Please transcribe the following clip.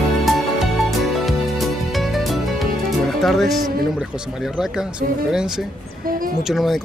Buenas tardes, mi nombre es José María Raca, soy marplatense. Muchos no me